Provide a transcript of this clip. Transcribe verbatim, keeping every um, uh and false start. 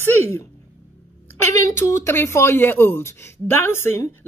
See, even two, three, four year old dancing.